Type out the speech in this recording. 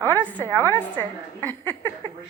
আবার আসছে, আবার আসছে।